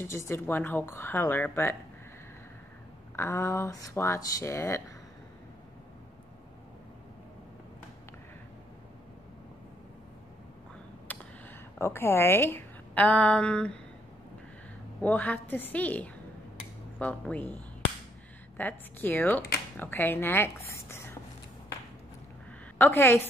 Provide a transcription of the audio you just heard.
Just did one whole color, but I'll swatch it. Okay. We'll have to see, won't we? That's cute. Okay, next. Okay,